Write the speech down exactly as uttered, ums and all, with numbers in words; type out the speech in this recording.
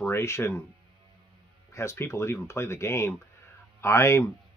Has people that even play the game. I'm